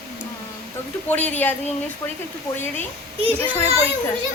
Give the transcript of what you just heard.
তো একটু পড়িয়ে দিই, আজকে ইংলিশ পরীক্ষা, একটু পড়িয়ে দিই। দুটোর সময় পরীক্ষা।